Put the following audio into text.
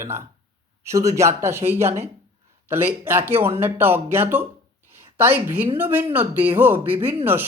না, শুধু যারটা সেই জানে। তাহলে একে অন্যেরটা অজ্ঞাত। তাই ভিন্ন ভিন্ন দেহ বিভিন্ন।